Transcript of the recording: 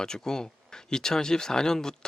가지고 2014년부터.